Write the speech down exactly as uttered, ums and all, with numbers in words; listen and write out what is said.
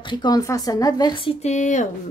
Capricorne face à une adversité.